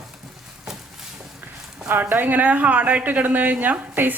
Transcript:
അട ഇങ്ങനെ ഹാർഡായിട്ട് കിടന്നു കഴിഞ്ഞാൽ ടേസ്റ്റ്.